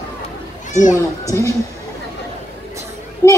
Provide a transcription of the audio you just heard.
Jelajah. Nek.